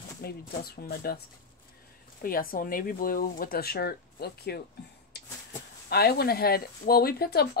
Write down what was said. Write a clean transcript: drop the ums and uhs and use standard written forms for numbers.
Maybe dust from my desk. But yeah, so navy blue with a shirt. Look cute. I went ahead. Well, we picked up